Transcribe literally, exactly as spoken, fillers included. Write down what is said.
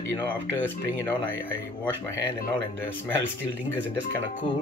You know, after spraying it on, I, I wash my hand and all, and the smell still lingers, and that's kind of cool.